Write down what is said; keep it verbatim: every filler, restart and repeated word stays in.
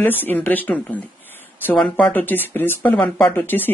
Plus interest ఉంటుంది. So one part వచ్చేసి principal, one part వచ్చేసి.